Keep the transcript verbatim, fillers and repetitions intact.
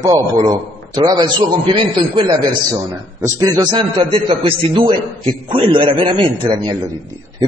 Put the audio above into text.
Popolo trovava il suo compimento in quella persona. Lo Spirito Santo ha detto a questi due che quello era veramente l'agnello di Dio. E